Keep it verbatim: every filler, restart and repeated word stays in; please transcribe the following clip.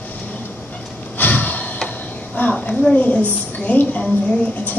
Wow, everybody is great and very attentive.